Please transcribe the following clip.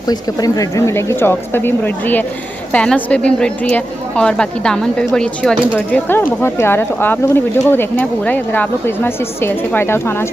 आपको इसके ऊपर एम्ब्रॉयडरी मिलेगी, चौक्स पे भी एम्ब्रॉयडरी है, पैनल्स पे भी एम्ब्रॉयडरी है और बाकी दामन पे भी बड़ी अच्छी वाली एम्ब्रॉयडरी है। कलर बहुत प्यारा है। तो आप लोगों ने वीडियो को देखना है पूरा ही। अगर आप लोग क्रिसमस इस सेल से फ़ायदा उठाना।